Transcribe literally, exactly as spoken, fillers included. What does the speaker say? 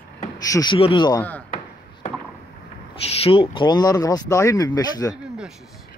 Şu, şu gördüğünüz alan. He. Şu kolonların kafası dahil mi bin beş yüze? Hepsi bin beş yüz.